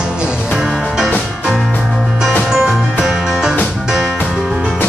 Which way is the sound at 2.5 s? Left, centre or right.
Centre.